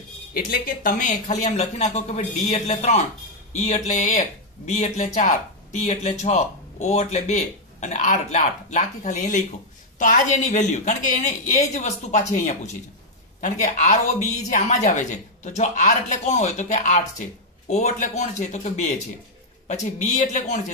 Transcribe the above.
એટલે કે તમે ખાલી એમ લખી નાખો કે ભાઈ ડી એટલે 3, ઈ એટલે 1, બી એટલે 4, ટી એટલે 6, ઓ એટલે 2 અને આર એટલે 8. એટલે આખી ખાલી અહીં લખ્યું તો આ જ એની વેલ્યુ, કારણ કે એને એ જ વસ્તુ પાછી અહીંયા પૂછી છે, કારણ કે R O B છે આમાં જ આવે છે. તો જો આર એટલે કોણ હોય? તો કે 8 છે. ઓ એટલે કોણ છે? તો કે 2 છે. પછી બી એટલે કોણ છે?